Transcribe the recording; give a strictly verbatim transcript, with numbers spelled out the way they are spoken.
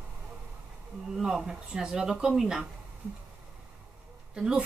No, jak to się nazywa, do komina. Ten luf.